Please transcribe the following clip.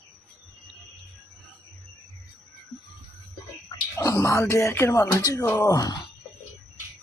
মালটি একের মাল হয়েছে গো।